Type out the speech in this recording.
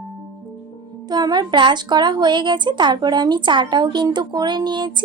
তো আমার ব্রাশ করা হয়ে গেছে, তারপরে আমি চাটাও কিন্তু করে নিয়েছি।